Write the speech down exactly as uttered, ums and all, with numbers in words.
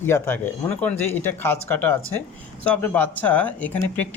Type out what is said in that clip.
ইয়া থাকে, মনে করেন যে এটা খাঁজ কাটা আছে, সো আপনার বাচ্চা এখানে প্র্যাকটিস।